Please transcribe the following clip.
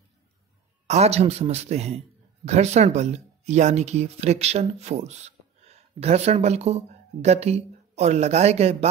आज हम समझते हैं घर्षण बल यानी कि फ्रिक्शन फोर्स। घर्षण बल को गति और लगाए गए।